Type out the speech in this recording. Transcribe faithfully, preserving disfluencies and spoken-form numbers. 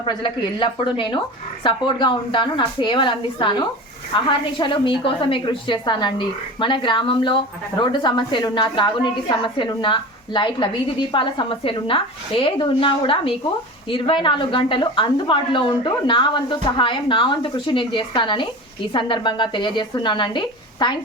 ప్రజలకు ఎల్లప్పుడూ నేను సపోర్ట్గా ఉంటాను, నా సేవలు అందిస్తాను. అహర్నిశలు మీకోసమే కృషి చేస్తానండి. మన గ్రామంలో రోడ్డు సమస్యలున్నా, త్రాగునీటి సమస్యలున్నా, లైట్ల వీధి దీపాల సమస్యలున్నా, ఏది ఉన్నా కూడా మీకు ఇరవై నాలుగు గంటలు అందుబాటులో ఉంటూ నా వంతు సహాయం, నా వంతు కృషి నేను చేస్తానని ఈ సందర్భంగా తెలియజేస్తున్నానండి. Thank.